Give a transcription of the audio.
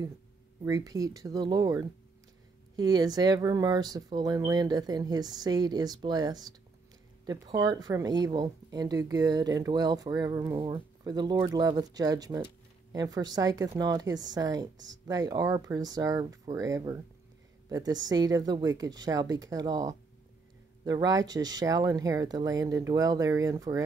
Repeat to the Lord. He is ever merciful and lendeth, and his seed is blessed. Depart from evil and do good, and dwell forevermore. For the Lord loveth judgment, and forsaketh not his saints. They are preserved forever, but the seed of the wicked shall be cut off. The righteous shall inherit the land and dwell therein forever.